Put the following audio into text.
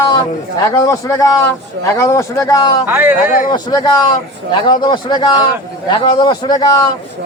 11,500 টাকা, 11,500 টাকা, 11,500 টাকা, 11,500 টাকা, 11,500 টাকা।